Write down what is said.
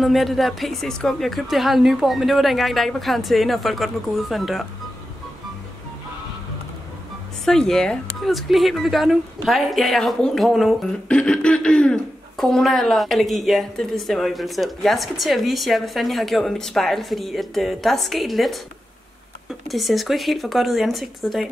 Noget mere det der PC-skum, jeg købte i Harald Nyborg, men det var dengang, der ikke var karantæne, og folk godt må gå ud for en dør. Så ja, jeg ved sgu lige helt, hvad vi gør nu. Hej, ja, jeg har brunt hår nu. Corona eller allergi, ja, det bestemmer vi vel selv. Jeg skal til at vise jer, hvad fanden jeg har gjort med mit spejl, fordi at der er sket lidt. Det ser sgu ikke helt for godt ud i ansigtet i dag.